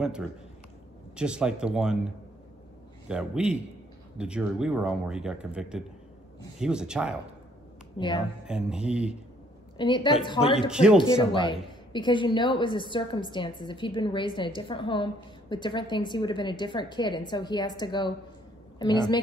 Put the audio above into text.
Went through. Just like the one that the jury we were on where he got convicted, he was a child. You know? And he... And that's hard to put a kid away because you know it was his circumstances. If he'd been raised in a different home with different things, he would have been a different kid. And so he has to go, I mean, he's making